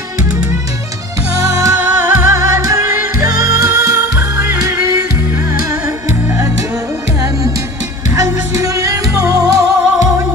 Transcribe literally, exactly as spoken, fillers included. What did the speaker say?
하늘 저 멀리 사라져간 당신을 못.